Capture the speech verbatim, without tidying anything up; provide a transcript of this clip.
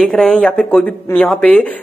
देख रहे हैं या फिर कोई भी यहाँ पे।